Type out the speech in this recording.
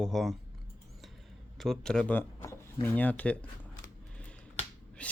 Тут треба міняти.